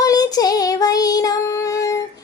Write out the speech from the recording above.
కొలిచే వైనం.